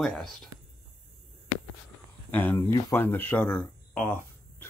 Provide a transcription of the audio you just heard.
West, and you find the shutter off.